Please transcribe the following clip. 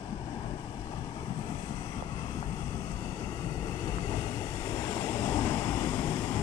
(no speech)